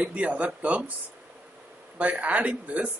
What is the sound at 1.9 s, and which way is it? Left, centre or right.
Speech, right.